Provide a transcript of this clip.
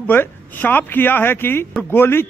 साफ किया है कि गोली।